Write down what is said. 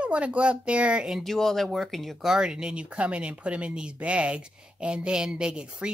Want to go out there and do all that work in your garden, then you come in and put them in these bags, and then they get